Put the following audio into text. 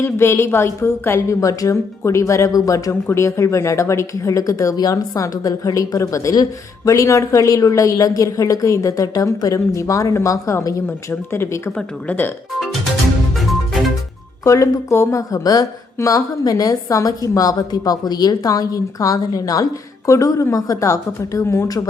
வேலைவாய்ப்பு, கல்வி மற்றும் குடிவரவு மற்றும் குடியகல்வு நடவடிக்கைகளுக்கு தேவையான சான்றிதழ்களை பெறுவதில் வெளிநாடுகளில் உள்ள இளைஞர்களுக்கு இந்த திட்டம் பெரும் நிவாரணமாக அமையும் என்றும் தெரிவிக்கப்பட்டுள்ளது. கொழும்பு கோமகம மாகமென சமகி மாவத்தை பகுதியில் தாயின் காதலனால் கொடூரமாக தாக்கப்பட்டு 3